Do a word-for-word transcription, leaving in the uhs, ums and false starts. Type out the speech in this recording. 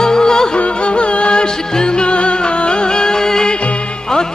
Allah aşkına.